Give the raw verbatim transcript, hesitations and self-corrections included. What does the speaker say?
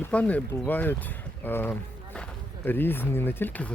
Тюльпани бувають е, різні не тільки за.